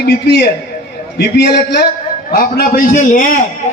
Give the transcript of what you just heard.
BPL. BPL એટલે બાપના પૈસે લે.